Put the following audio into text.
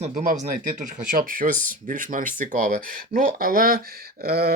Думав знайти тут хоча б щось більш-менш цікаве. Ну, але.